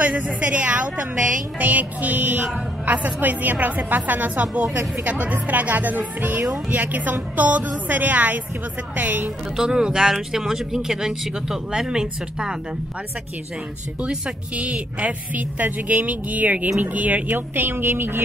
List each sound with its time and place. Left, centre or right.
0.0 s a woman's voice: right
9.6 s speech: centre
14.0 s a woman's voice: right